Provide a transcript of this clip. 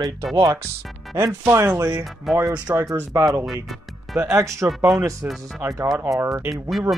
8 Deluxe, and finally, Mario Strikers Battle League. The extra bonuses I got are a Wii.